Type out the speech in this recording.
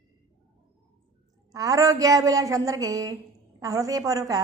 ఆరోగ్యాభిలాష అందరికీ నా హృదయపూర్వక.